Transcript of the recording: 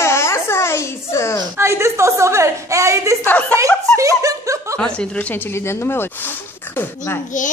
É essa, Raíssa? Ainda estou sofrendo. É, ainda estou sentindo. Nossa, entrou chantilly dentro do meu olho. Vai.